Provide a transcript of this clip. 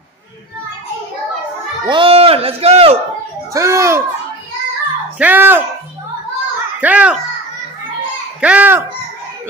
One, let's go. Two. Count. Count. Count.